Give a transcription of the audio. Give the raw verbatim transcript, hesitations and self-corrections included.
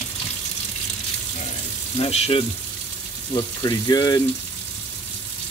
All right, and that should look pretty good.